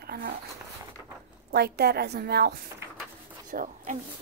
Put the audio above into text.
I don't like that as a mouth. So, anyway.